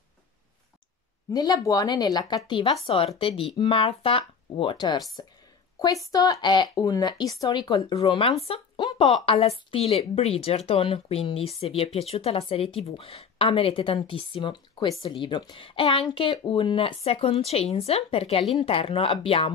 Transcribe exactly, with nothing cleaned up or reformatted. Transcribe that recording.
Nella buona e nella cattiva sorte di Martha Waters. Questo è un historical romance un po' alla stile Bridgerton, quindi se vi è piaciuta la serie tivù amerete tantissimo questo libro. È anche un second chance perché all'interno abbiamo